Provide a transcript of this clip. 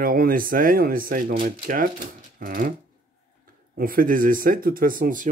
Alors on essaye d'en mettre 4. Hein. On fait des essais. De toute façon, si